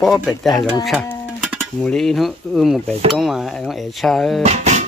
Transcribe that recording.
Bó bể tay giống cha mù lý nó ư mù bể trong mà nó ở cha.